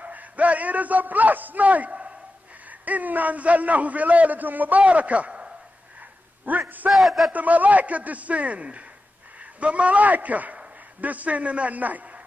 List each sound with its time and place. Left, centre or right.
0.0 s a man's voice: right
5.9 s a sound: right
6.9 s a man's voice: centre
7.3 s a man's voice: right